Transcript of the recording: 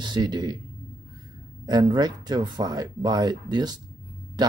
CD and rectified by this.